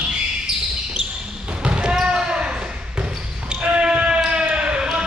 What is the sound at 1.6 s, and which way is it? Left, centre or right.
Basketball bounce, right.